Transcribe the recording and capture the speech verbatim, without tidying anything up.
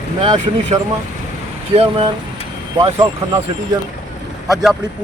میں Ashwini Sharma, chairman, vice of Khanna citizen, اج اپنی۔